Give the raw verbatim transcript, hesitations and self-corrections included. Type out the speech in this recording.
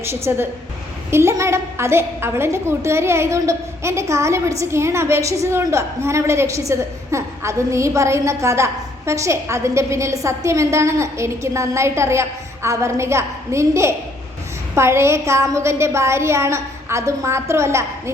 രക്ഷിച്ചത്. ഇല്ല മാഡം, അതെ, അവളെന്റെ കൂട്ടുകാരി ആയതുകൊണ്ടും എന്റെ കാല് പിടിച്ച് കേണ അപേക്ഷിച്ചതുകൊണ്ടുമാണ് ഞാൻ അവളെ രക്ഷിച്ചത്. അത് നീ പറയുന്ന കഥ. പക്ഷേ അതിന്റെ പിന്നിൽ സത്യം എന്താണെന്ന് എനിക്ക് നന്നായിട്ടറിയാം. അവർണിക നിന്റെ പഴയ കാമുകന്റെ ഭാര്യയാണ്. അതും മാത്രമല്ല.